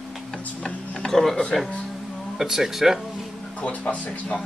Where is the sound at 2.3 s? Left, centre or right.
Centre.